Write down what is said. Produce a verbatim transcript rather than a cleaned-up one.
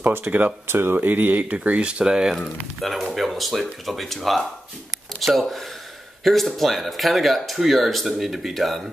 Supposed to get up to eighty-eight degrees today, and then I won't be able to sleep because it'll be too hot. So here's the plan. I've kind of got two yards that need to be done.